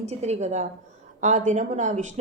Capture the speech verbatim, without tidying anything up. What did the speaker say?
గదా. ఆ దినమున విష్ణు.